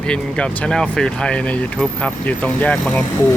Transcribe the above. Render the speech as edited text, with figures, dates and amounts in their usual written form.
พินกับ Channel ฟิลไทยใน YouTube ครับ อยู่ตรงแยกบางลำพู